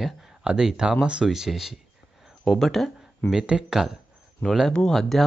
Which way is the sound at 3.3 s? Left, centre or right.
Centre.